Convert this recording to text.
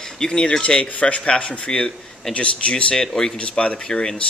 You can either take fresh passion fruit and just juice it, or you can just buy the puree in the